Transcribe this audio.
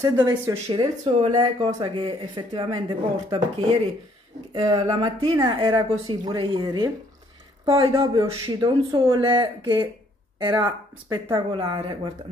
Se dovesse uscire il sole, cosa che effettivamente porta, perché ieri la mattina era così pure ieri, poi dopo è uscito un sole che era spettacolare, guarda.